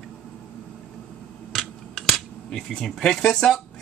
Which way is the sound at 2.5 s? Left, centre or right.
Centre.